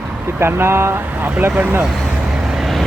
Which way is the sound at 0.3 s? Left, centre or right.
Right.